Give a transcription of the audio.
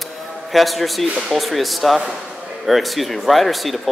Passenger seat upholstery is stock, or excuse me, rider seat upholstery.